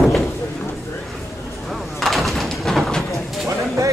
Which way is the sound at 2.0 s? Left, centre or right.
Centre.